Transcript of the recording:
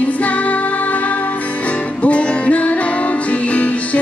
Z nas Bóg narodzi się.